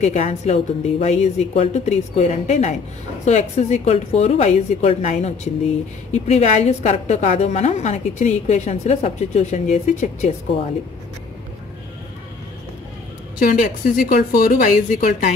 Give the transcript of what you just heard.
Cancel అవుతుంది. Y is equal to 3 square అంటే 9. So x is equal to 4, y is equal to 9 వచ్చింది. ఇప్పుడు ఈ వాల్యూస్ correct కాదో మనం మనకి ఇచ్చిన ఈక్వేషన్స్లో సబ్స్టిట్యూషన్ చేసి చెక్ చేసుకోవాలి. చూడండి, x is equal 4, y is equal 9.